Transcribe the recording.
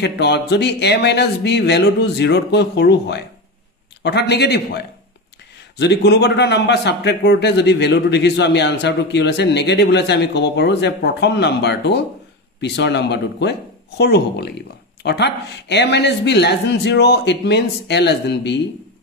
ক্ষেত্ৰত যদি এ minus B ভেলুটো জিৰ'তকৈ সৰু হয়, অৰ্থাৎ নিগেটিভ হয়, যদি কোনোবা দুটা নাম্বাৰ ছাবট্ৰেক্ট কৰোঁতে যদি ভেলুটো দেখিছোঁ আমি আনচাৰটো কি ওলাইছে, নিগেটিভ ওলাইছে, আমি ক'ব পাৰোঁ যে প্ৰথম নাম্বাৰটো পিছৰ নাম্বাৰটোতকৈ সৰু হ'ব লাগিব। অৰ্থাৎ a minus b less than 0, it means a less than b.